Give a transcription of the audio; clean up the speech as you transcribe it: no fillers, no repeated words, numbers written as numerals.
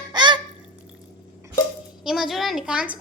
ఏమో చూడండి కాంచు.